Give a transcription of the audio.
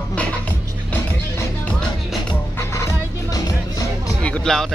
Ikot lang ako.